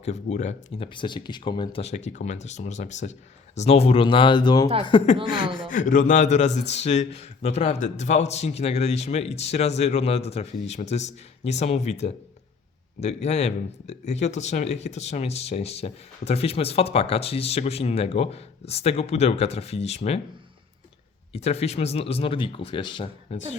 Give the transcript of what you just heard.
W górę i napisać jakiś komentarz. Jaki komentarz to można napisać? Znowu Ronaldo. Tak, Ronaldo. Ronaldo razy 3. Naprawdę, dwa odcinki nagraliśmy i trzy razy Ronaldo trafiliśmy. To jest niesamowite. Ja nie wiem, jakie to trzeba mieć szczęście. Bo trafiliśmy z Fatpaka, czyli z czegoś innego. Z tego pudełka trafiliśmy. I trafiliśmy z Nordików jeszcze. Więc